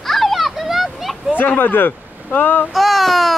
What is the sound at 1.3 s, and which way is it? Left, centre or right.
Speech, left.